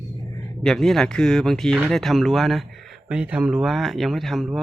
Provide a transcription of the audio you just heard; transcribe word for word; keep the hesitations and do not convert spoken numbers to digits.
แบบนี้แหละคือบางทีไม่ได้ทำรั้วนะ ไม่ได้ทำรั้วยังไม่ทำรั้ว